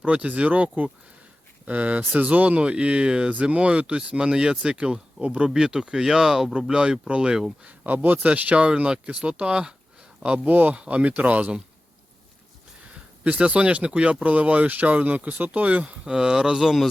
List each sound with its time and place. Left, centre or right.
0.0 s speech: right
5.5 s speech: centre
7.6 s speech: right
8.6 s speech: right
10.4 s speech: right
10.8 s speech: right
12.9 s speech: right
15.9 s speech: right